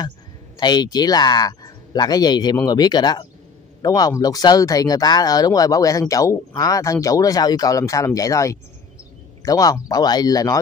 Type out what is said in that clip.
Thì chỉ là cái gì thì mọi người biết rồi đó, đúng không? Luật sư thì người ta đúng rồi, bảo vệ thân chủ đó, thân chủ đó sao yêu cầu làm sao làm vậy thôi, đúng không? Bảo vệ lời nói.